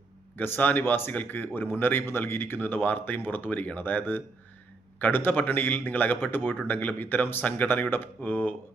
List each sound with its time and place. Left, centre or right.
0.3 s speech: left